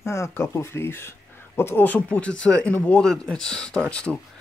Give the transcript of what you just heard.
A couple of leaves. But also put it in the water, it starts to